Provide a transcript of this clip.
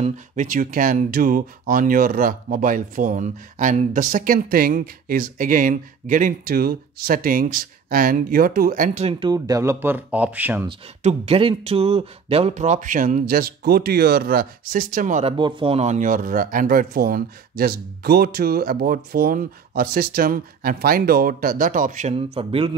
Which you can do on your mobile phone. And the second thing is, again, get into settings and you have to enter into developer options. To get into developer options, just go to your system or about phone on your Android phone. Just go to about phone or system and find out that option for build.